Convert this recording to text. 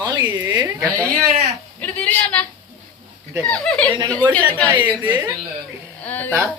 మామూలుగా. ఇటు తిరిగానా? అంతేగా. నన్ను పొడిచేస్తావా ఏంది? ఎట్టా?